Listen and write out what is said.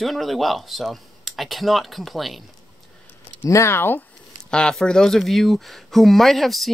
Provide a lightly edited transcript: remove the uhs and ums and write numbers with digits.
Doing really well, so I cannot complain. Now, for those of you who might have seen